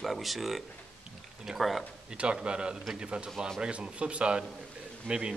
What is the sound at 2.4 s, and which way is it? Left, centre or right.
Speech, centre.